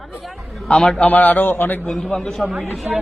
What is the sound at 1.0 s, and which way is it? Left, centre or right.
Speech, left.